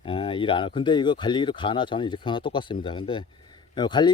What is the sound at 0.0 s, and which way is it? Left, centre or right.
Speech, centre.